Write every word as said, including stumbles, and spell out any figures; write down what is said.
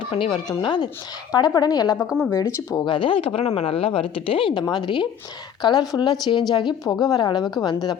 பண்ணி வறுத்தோம்னா அது படபடன்னு எல்லா பக்கமும் வெடித்து போகாது. அதுக்கப்புறம் நம்ம நல்லா வறுத்துட்டு இந்த மாதிரி கலர்ஃபுல்லாக சேஞ்ச் ஆகி புகை வர அளவுக்கு வந்தது.